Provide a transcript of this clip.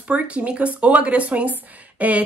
Por químicas ou agressões